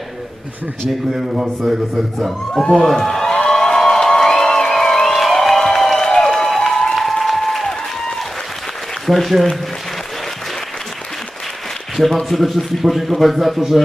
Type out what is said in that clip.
Dziękujemy wam z całego serca. Opole! Słuchajcie, chciałem wam przede wszystkim podziękować za to, że